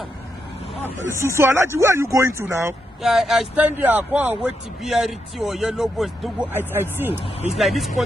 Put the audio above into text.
So Alhaji, where are you going to now? Yeah, I stand there, I go and wait to BRT or yellow bus to go. I see. It's like this.